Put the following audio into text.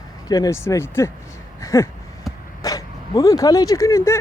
Gene üstüne gitti. Bugün kaleci gününde.